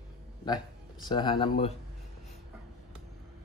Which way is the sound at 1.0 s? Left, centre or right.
Centre.